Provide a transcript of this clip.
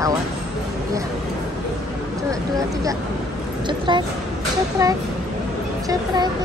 Awan. Ya. 1, 2, 3. Cetrek, cetrek, cetrek.